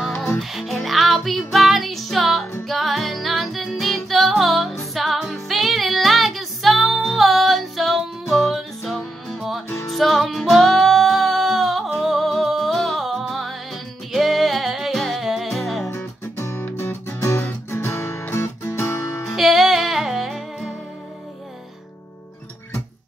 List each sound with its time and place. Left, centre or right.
0.0 s music: centre
16.5 s music: left
19.2 s music: centre